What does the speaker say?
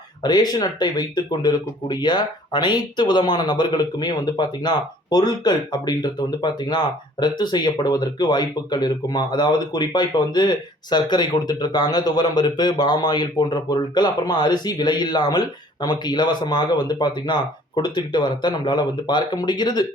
Ration அட்டை வைத்துக் கொண்டிருக்கக்கூடிய அனைத்து விதமான நபர்களுக்குமே வந்து பார்த்தீங்கன்னா பொருட்கள் அப்படின்றது வந்து பார்த்தீங்கன்னா ரத்து செய்யப்படுவதற்கு வாய்ப்புகள் இருக்குமா? அதாவது குறிப்பா இப்ப வந்து சர்க்கரை கொடுத்துட்டு இருக்காங்க, துவரம்பருப்பு, பாமாயில் போன்ற பொருட்கள், அப்புறமா அரிசி விலையில்லாமல் நமக்கு இலவசமாக வந்து பார்த்தீங்கன்னா கொடுத்துக்கிட்டு வரத்தை நம்மளால வந்து பார்க்க முடிகிறது.